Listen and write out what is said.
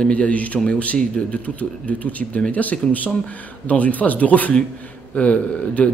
Médias digitaux, mais aussi de tout type de médias, c'est que nous sommes dans une phase de reflux.